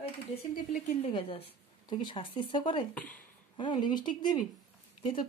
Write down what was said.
এই তুই ড্রেসিং টেবিলে কিনলে যাস, তুই কি শাস্তি ইচ্ছা করে? হ্যাঁ, লিপস্টিক দিবি তুই তো।